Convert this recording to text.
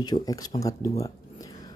7x pangkat 2.